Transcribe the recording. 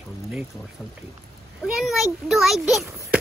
Or neck or something. We can like do like this.